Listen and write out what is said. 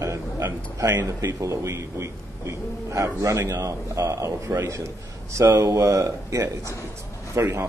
And paying the people that we have running our operation. So yeah, it's very hard.